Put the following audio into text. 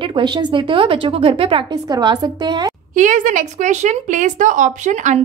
Questions देते हुए बच्चों को घर पे प्रैक्टिस करवा सकते हैं। Here is the next question, place the option.